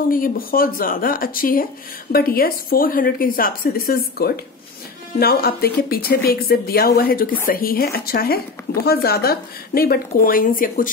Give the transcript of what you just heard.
कहूंगी कि बहुत ज्यादा अच्छी है, बट यस 400 के हिसाब से this is good. Now आप देखिए पीछे भी एक जिप दिया हुआ है जो कि सही है, अच्छा है, बहुत ज्यादा नहीं, बट कॉइन्स या कुछ।